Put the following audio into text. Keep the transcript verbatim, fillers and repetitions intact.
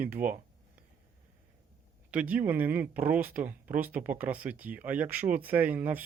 два. Тоді вони, ну, просто, просто по красоті. А якщо цей на